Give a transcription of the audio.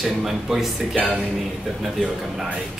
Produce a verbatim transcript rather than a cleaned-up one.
Mae'n bwysig iawn i ni ddefnyddio Gymraeg.